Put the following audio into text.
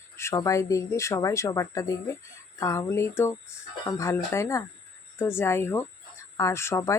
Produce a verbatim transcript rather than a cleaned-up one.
সবাই দেখবে, সবাই সবারটা দেখবে, তাহলেই তো ভালো, তাই না? তো যাই হোক, আর সবাই।